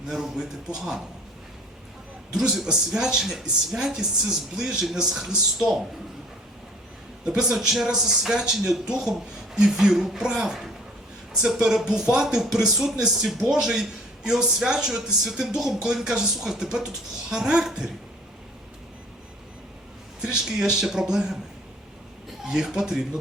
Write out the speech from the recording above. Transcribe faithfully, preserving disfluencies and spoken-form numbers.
Не робити поганого. Друзі, освячення і святість – це зближення з Христом. Написано, через освячення Духом і віру в правду. Це перебувати в присутності Божій і освячувати Святим Духом, коли Він каже, слухай, тебе тут в характері трішки є ще проблеми. Їх потрібно